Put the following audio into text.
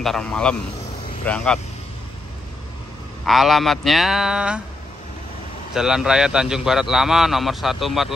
Ntar malam berangkat. Alamatnya Jalan Raya Tanjung Barat Lama nomor 148.